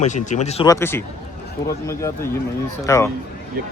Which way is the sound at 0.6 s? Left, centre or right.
Centre.